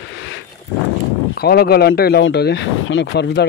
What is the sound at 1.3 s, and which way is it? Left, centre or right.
Speech, left.